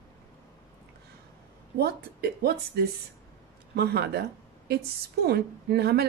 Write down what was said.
What's this؟ ما هذا؟ It's spoon، إنها.